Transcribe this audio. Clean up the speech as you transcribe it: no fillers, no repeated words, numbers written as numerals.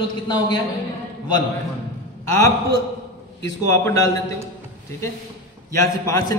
कितना हो गया 1। आप इसको वापस डाल देते हो, ठीक है, यहाँ से 5 से।